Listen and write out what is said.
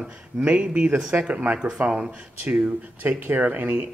may be the second microphone to take care of any